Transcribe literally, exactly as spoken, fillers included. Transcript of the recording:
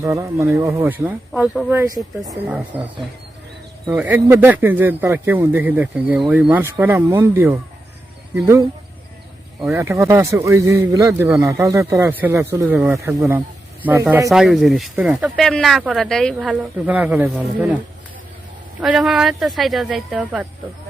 তারা মানে অল্প বয়সী না? অল্প বয়সী তো ছিল। আচ্ছা আচ্ছা, তো একবার দেখতেন যে তারা কেমন, দেখে দেখতেন যে ওই মানুষ করা মন দিও, কিন্তু ওই একটা কথা আছে, ওই জিনিসগুলো দেবে না, তাহলে তো তারা ছেলেরা চলে যাবে, থাকবে না, বা তারা চাই ওই জিনিস, তাই না? তো প্রেম না করাটাই ভালো। তো না করলে ভালো, তাই না? ওইরকম আমার তো সাইডেও যাইতেও পারতো।